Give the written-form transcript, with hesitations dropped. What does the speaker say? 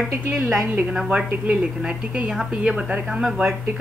Vertically line लिखना, vertically लिखना है, ठीक है। यहाँ पे ये बता रहे कि हमें वर्टिकल।